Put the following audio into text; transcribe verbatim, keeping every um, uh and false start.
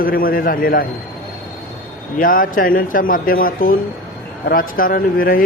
नगरीमध्ये झालेला आहे. या चॅनलच्या माध्यमातून राजकारण विरहित.